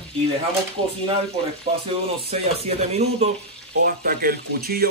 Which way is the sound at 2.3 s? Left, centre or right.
Centre.